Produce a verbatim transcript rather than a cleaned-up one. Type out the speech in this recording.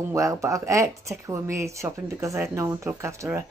Well, but I had to take her with me shopping because I had no one to look after her.